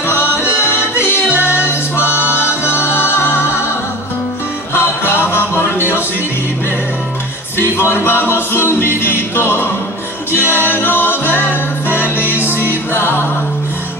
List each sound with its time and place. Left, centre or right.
0.1 s music: left
4.7 s music: left
7.5 s music: left